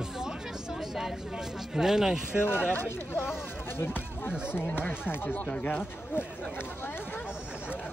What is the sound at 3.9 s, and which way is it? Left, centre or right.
Speech, left.